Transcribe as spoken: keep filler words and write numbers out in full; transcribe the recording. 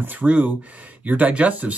Through your digestive